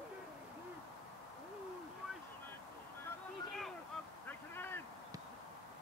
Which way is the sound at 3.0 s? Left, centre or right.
Centre.